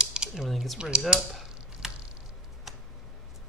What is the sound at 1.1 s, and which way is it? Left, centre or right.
Chop, centre.